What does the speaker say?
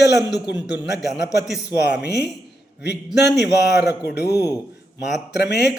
అందుకుంటున్న గణపతి స్వామి విఘ్న నివారకుడు మాత్రమే.